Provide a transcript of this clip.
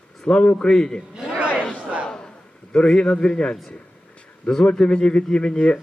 Слава Україні! Дорогі надвірнянці, дозвольте мені від імені